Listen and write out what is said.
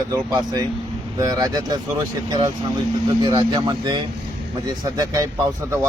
जवळपास आहे. तर राज्यातल्या सर्व शेतकऱ्याला सांगू इच्छितो की राज्यामध्ये म्हणजे सध्या काही पावसाचं.